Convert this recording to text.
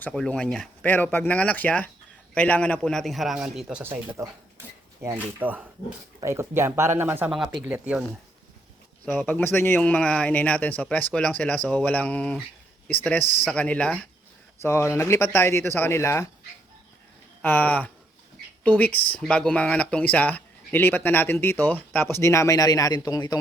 Sa kulungan niya. Pero pag nanganak siya, kailangan na po nating harangan dito sa side na to. Yan dito. Paikot dyan. Para naman sa mga piglet yon. So pagmasdan nyo yung mga inay natin. So presko lang sila. So walang stress sa kanila. So naglipat tayo dito sa kanila. 2 weeks bago manganak tong isa. Nilipat na natin dito. Tapos dinamay na rin natin itong